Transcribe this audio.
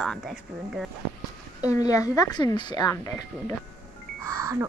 Anteeksi pyyntö. Emilia, hyväksy nyt se anteeksi pyyntö. No.